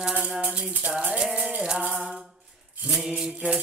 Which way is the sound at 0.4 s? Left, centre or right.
Right.